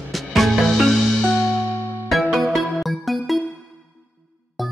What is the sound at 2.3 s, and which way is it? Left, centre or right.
Music, centre.